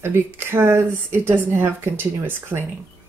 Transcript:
because it doesn't have continuous cleaning.